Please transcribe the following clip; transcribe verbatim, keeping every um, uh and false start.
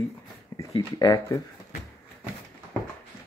It keeps you active.